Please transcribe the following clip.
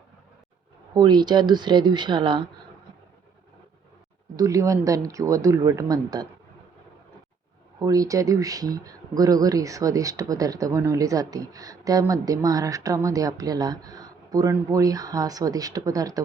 होळीच्या दुसऱ्या दिवसाला धुलिवंदन किंवा धुलवड म्हणतात. होळीच्या दिवशी घरोघरी स्वादिष्ट पदार्थ बनवले जाते. त्यामध्ये महाराष्ट्रामध्ये आपल्याला पुरणपोळी हा स्वादिष्ट पदार्थ.